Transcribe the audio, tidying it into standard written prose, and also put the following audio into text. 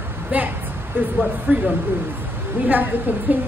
That is what freedom is. We have to continue.